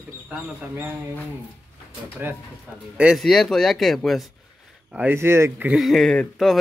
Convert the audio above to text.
Disfrutando también un refresco calidad. Es cierto, ya que pues ahí sí de que todo.